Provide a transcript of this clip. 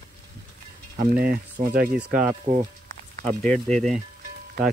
हमने सोचा कि इसका आपको अपडेट दे दें।